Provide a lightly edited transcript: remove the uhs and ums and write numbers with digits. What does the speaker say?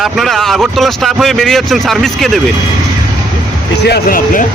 আপনারা আগরতলা স্টাফ হয়ে বেরিয়ে যাচ্ছেন, সার্ভিস কে দেবে? কিসে আছেন আপনি?